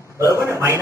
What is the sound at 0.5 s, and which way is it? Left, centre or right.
Speech, right.